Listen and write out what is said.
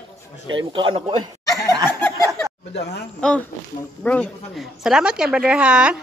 Kay mukha ako eh. Madam ha? Oh, bro. Salamat kay brother ha.